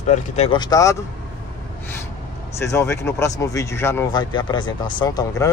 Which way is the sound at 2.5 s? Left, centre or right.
Centre.